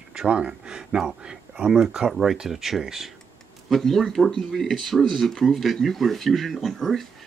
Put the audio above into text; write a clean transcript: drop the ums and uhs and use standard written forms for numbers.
Trying. Now, I'm going to cut right to the chase. But more importantly, it serves as a proof that nuclear fusion on Earth